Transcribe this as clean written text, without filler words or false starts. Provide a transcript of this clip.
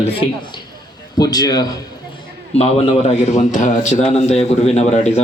ಸಲ್ಲಿಸಿ ಪೂಜ್ಯ ಮಾವನವರಾಗಿರುವಂತಹ ಚಿದಾನಂದಯ್ಯ ಗುರುವಿನವರ.